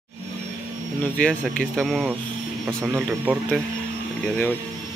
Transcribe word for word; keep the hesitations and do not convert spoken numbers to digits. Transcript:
Buenos días, aquí estamos pasando el reporte el día de hoy.